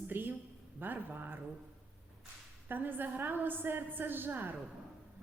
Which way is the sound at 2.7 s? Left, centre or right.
Right.